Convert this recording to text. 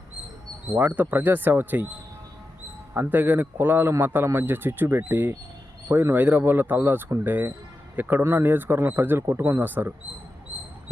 వాటితో ప్రజాసేవ చెయ్యి. అంతేగాని కులాలు మతాల మధ్య చిచ్చు పెట్టి పోయి నువ్వు హైదరాబాద్లో తలదాచుకుంటే ఇక్కడున్న నియోజకవర్గంలో ప్రజలు కొట్టుకొని వస్తారు.